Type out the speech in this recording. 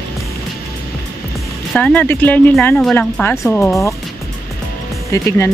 Sana declare nila na walang pasok. Titignan.